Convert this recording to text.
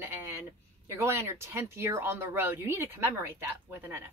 And you're going on your 10th year on the road. You need to commemorate that with an NFT.